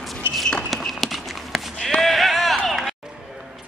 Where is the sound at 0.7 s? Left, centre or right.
Centre.